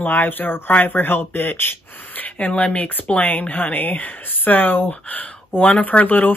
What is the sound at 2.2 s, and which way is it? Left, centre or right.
Speech, left.